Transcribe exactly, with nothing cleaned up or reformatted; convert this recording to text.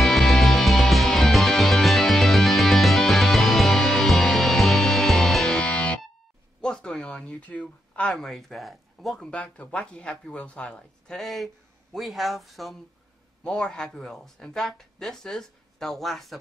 What's going on, YouTube? I'm RageBad, and welcome back to Wacky Happy Wheels Highlights. Today, we have some more Happy Wheels. In fact, this is the last